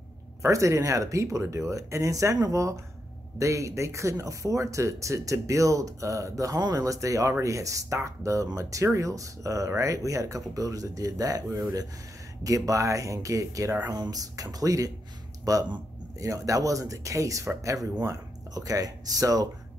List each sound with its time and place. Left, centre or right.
0.4 s speech: right
13.8 s speech: right